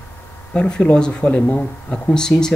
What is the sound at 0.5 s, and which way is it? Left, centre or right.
Speech, centre.